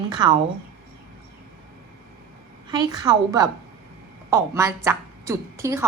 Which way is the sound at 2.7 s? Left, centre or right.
Centre.